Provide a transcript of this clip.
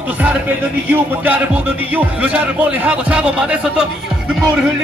또 살을 빼는 이유, 문자를 보는 이유, 여자를 멀리하고 작업만 했었던 눈물을 흘리.